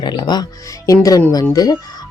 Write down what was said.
அல்லவா? இந்திரன் வந்து